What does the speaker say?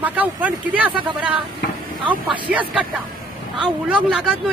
म्हाका पण कितें आसा खबर आहा, हांव पाशियेंस काडटा, हांव उलोवंक लागत न्हू.